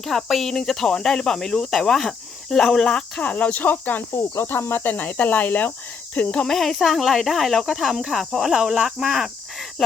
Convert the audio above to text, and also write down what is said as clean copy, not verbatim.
ค่ะ ปีหนึ่งจะถอนได้หรือเปล่าไม่รู้แต่ว่าเรารักค่ะ เราชอบการปลูกเราทำมาแต่ไหนแต่ไรแล้ว ถึงเขาไม่ให้สร้างรายได้เราก็ทำค่ะ เพราะเรารักมาก